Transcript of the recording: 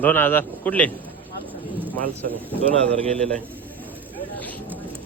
2000. कुठले? मालसने. 2000 गेलेला आहे.